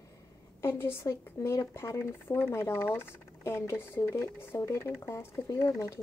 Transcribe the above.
And just like made a pattern for my dolls and just sewed it in class because we were making.